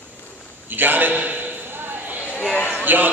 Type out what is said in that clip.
You got it? Yes. Y'all.